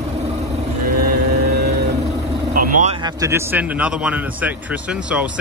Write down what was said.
And I might have to just send another one in a sec, Tristan, so I'll